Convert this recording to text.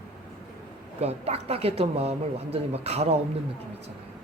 그러니까 딱딱했던 마음을 완전히 막 갈아엎는 느낌 있잖아요.